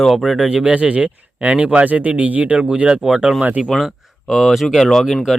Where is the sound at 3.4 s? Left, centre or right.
Right.